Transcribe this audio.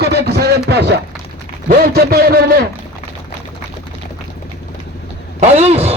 ಬೇಕು ಸೈಯದ್ ಪಾಷ. ಏನ್ ಚಪ್ಪಾಳೆ ಬರಲಿ. ಹರೀಶ್.